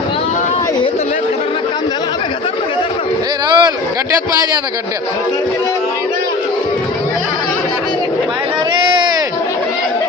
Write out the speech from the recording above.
हे तर लय खतरनाक काम झालं. अबे घसरलं, घसरलं. ए राहुल, गड्ड्यात पाहिजे आता, गड्ड्यात पाहिजे रे.